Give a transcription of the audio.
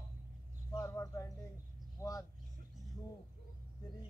Forward bending, 1, 2, 3.